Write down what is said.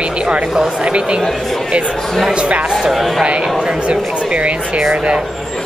Read the articles. Everything is much faster, right, in terms of experience here. The